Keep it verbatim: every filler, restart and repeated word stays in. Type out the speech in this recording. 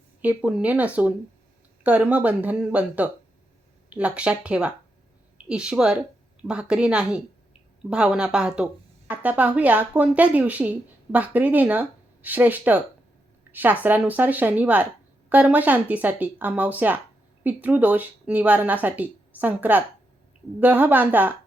हे पुण्य नसून कर्मबंधन बनतं. लक्षात ठेवा, ईश्वर भाकरी नाही, भावना पाहतो. आता पाहूया कोणत्या दिवशी भाकरी देणं श्रेष्ठ. शास्त्रानुसार शनिवार कर्मशांतीसाठी, अमावस्या पितृदोष निवारणासाठी, संक्रांत ग्रहबाधा.